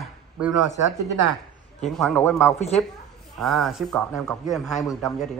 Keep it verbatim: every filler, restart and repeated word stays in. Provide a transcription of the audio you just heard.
Pioneer xê hát chín chín A, chuyển khoản đủ em bao phí ship. À, ship cọp em cọc với em hai mươi phần trăm giá trị.